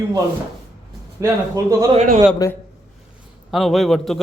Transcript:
વાળું. લે, આને ખોલ તો ખરો. હેડ હવે આપણે આનો વહીવટ તો.